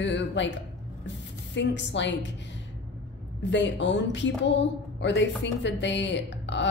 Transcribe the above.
Who like thinks like they own people, or they think that they